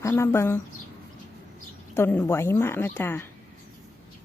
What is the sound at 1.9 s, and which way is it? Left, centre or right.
A woman's voice, centre.